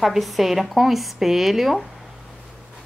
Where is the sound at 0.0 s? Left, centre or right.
Centre.